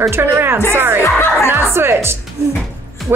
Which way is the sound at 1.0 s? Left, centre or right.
Left.